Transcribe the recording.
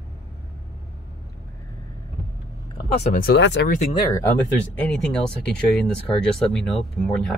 Awesome, and so that's everything there. If there's anything else I can show you in this car, just let me know. I'd be more than happy.